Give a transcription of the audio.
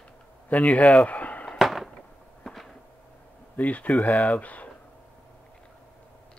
Then you have these two halves.